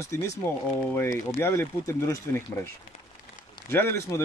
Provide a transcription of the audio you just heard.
Mi smo objavili putem društvenih mreža. Želeli smo da